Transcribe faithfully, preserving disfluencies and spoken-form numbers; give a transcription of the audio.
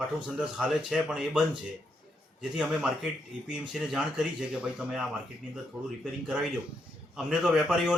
Bathroom સંડાસ હાલે છે પણ એ બંધ છે, જેથી અમે માર્કેટ એપીએમસીને જાણ કરી છે કે ભાઈ, તમે આ માર્કેટની અંદર થોડું રિપેરિંગ કરાવી દો. અમને તો વેપારીઓ.